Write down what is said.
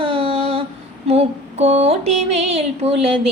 Mukkoti Velpula.